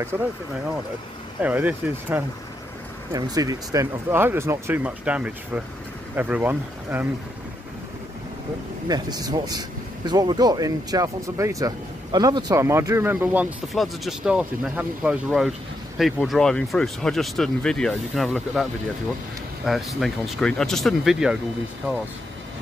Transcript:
I don't think they are though. Anyway, this is, you know, we can see the extent of. I hope there's not too much damage for everyone. But yeah, this is what we've got in Chalfont St Peter. Another time, I do remember once the floods had just started and they hadn't closed the road, people were driving through, so I just stood and videoed. You can have a look at that video if you want. Link on screen. I just stood and videoed all these cars.